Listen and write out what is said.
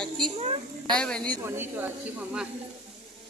Aquí he venido bonito aquí, mamá.